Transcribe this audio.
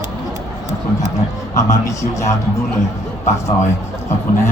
ขอบคุณครับเนี่ยเอามามีคิวยาวถึงนู่นเลย ปากซอย ขอบคุณนะฮะ